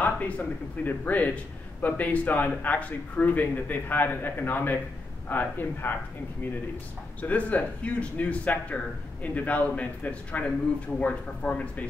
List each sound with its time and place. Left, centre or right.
0.0 s a man's voice: left
7.2 s a man's voice: left